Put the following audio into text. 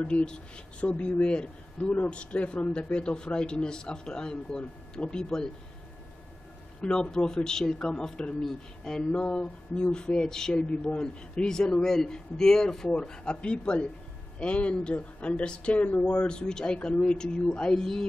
Deeds. So beware, do not stray from the path of rightness after I am gone. O people, no prophet shall come after me, and no new faith shall be born. Reason well, therefore, a people, and understand words which I convey to you. I leave.